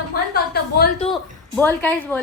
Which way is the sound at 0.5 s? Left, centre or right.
Left.